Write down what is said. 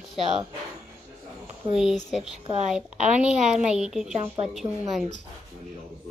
So please subscribe. I only had my YouTube channel for 2 months.